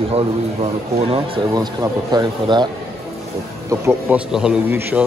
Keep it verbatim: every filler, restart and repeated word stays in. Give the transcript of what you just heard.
Halloween's around the corner, so everyone's kind of preparing for that. The, the blockbuster Halloween show.